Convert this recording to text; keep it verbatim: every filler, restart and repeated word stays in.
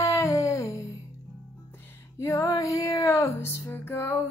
Your heroes for ghosts.